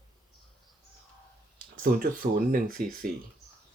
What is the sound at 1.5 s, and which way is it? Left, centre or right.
Speech, right.